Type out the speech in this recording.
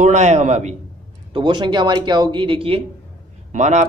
जोड़ना है हमें अभी, तो वो संख्या हमारी क्या होगी, देखिए माना।